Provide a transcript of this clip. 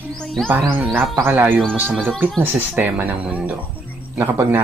Yung parang napakalayo mo sa malupit na sistema ng mundo. Na kapag